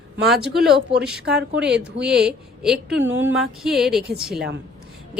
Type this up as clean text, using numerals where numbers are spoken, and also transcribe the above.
মাছগুলো পরিষ্কার করে ধুয়ে একটু নুন মাখিয়ে রেখেছিলাম।